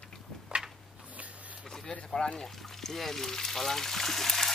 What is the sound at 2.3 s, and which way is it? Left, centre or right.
Speech, centre.